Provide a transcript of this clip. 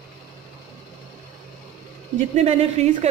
जितने मैंने फ्रीज़ कर